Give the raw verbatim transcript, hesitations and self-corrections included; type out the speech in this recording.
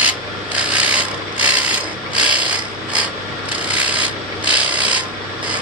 (no speech)